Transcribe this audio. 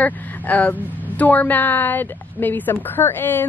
A doormat, maybe some curtains.